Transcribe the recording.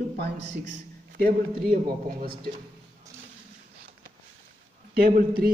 0.6. Table 3 பார்ப்போம் first. Table 3.